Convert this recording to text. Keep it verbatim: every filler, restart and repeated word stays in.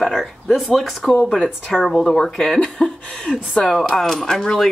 Better. This looks cool, but it's terrible to work in. So um, I'm really